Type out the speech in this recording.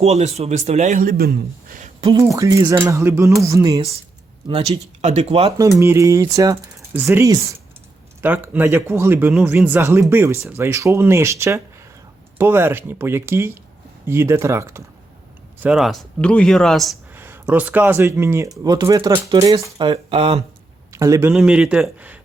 Колесо виставляє глибину. Плуг лізе на глибину вниз, значить, адекватно міряється зріз, так, на яку глибину він заглибився, зайшов нижче поверхні, по якій їде трактор. Це раз. Другий раз розказують мені, от ви тракторист, а глибину міряєте.